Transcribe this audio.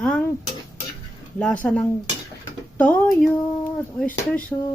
Ang lasa ng toyo, oyster sauce.